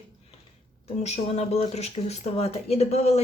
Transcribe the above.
тому що вона була трошки густовата. І додала.